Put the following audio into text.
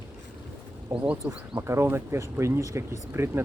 Owoców, makaronek też, pojemniczki jakieś sprytne.